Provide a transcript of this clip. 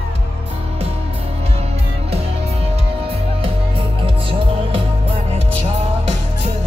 It gets hard when you talk to